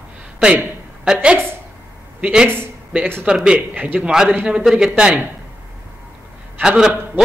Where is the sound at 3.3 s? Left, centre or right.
Centre.